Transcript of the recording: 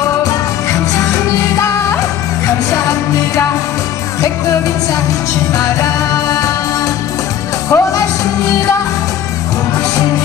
감사합니다. 감사합니다. 배꼽 인사 잊지 마라. 고맙습니다. 고맙습니다.